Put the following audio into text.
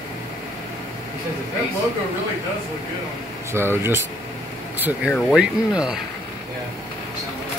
He says that logo really does look good on it. So just sitting here waiting. Yeah.